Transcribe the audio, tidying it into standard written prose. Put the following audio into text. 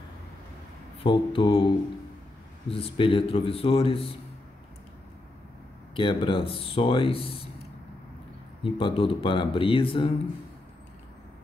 Faltou os espelhos retrovisores, quebra-sóis, limpador do para-brisa.